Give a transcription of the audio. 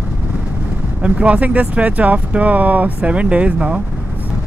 I'm crossing this stretch after 7 days now.